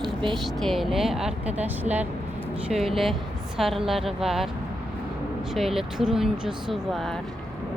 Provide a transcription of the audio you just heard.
35 TL arkadaşlar. Şöyle sarıları var. Şöyle turuncusu var.